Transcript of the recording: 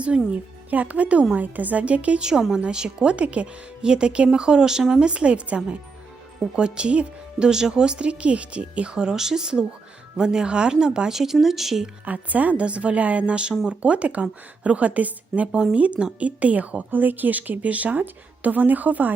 Гризунів. Як ви думаєте, завдяки чому наші котики є такими хорошими мисливцями? У котів дуже гострі кігті і хороший слух. Вони гарно бачать вночі, а це дозволяє нашим муркотикам рухатись непомітно і тихо. Коли кішки біжать, то вони ховаються.